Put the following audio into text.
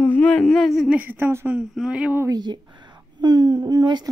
No necesitamos un nuevo billete, nuestro.